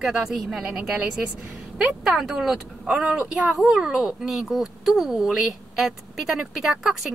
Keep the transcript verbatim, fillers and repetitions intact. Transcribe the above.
Taas ihmeellinen keli. Siis vettä on tullut, on ollut ihan hullu niin kuin tuuli, et pitänyt pitää kaksin.